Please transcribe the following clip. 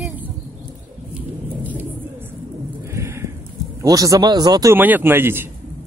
Лучше золотую монету найдите.